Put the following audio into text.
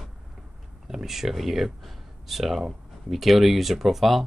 Let me show you. So we go to user profile.